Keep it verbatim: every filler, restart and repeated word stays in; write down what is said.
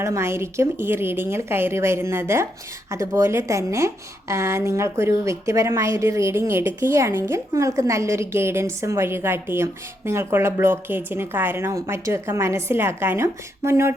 ായിരിക്കും ഈ റീഡിങ്ങിൽ കയറി വരുന്നത്. അതുപോലെ തന്നെ നിങ്ങൾക്കൊരു വ്യക്തിപരമായൊരു റീഡിംഗ് എടുക്കുകയാണെങ്കിൽ നിങ്ങൾക്ക് നല്ലൊരു ഗൈഡൻസും വഴികാട്ടിയും നിങ്ങൾക്കുള്ള ബ്ലോക്കേജിന് കാരണവും മറ്റുമൊക്കെ മനസ്സിലാക്കാനും മുന്നോട്ട്.